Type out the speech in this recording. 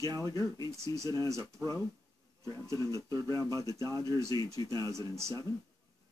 Gallagher, eighth season as a pro, drafted in the third round by the Dodgers in 2007.